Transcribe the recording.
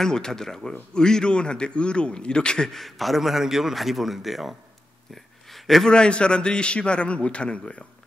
못하더라고요. 의로운 한데 의로운 이렇게 발음을 하는 경우를 많이 보는데요. 에브라임 사람들이 쉬 발음을 못하는 거예요.